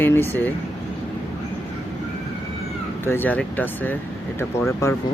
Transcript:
নিচে। তো এই যে আরেকটা আছে, এটা পরে পারবো।